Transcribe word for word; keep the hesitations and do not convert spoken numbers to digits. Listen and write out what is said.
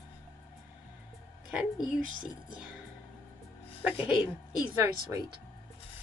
Can you see? Look at him, he's very sweet.